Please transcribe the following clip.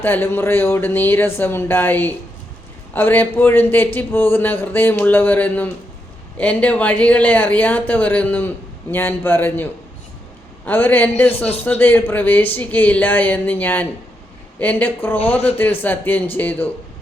തലമുറയോട് നീരസമുണ്ടായി. അവരെപ്പോഴും തെറ്റിപ്പോകുന്ന ഹൃദയമുള്ളവരെന്നും എന്റെ വഴികളെ അറിയാത്തവരെന്നും ഞാൻ പറഞ്ഞു. അവർ എന്റെ സ്വസ്ഥതയിൽ പ്രവേശിക്കയില്ല എന്ന് ഞാൻ എന്റെ ക്രോധത്തിൽ സത്യം ചെയ്തു.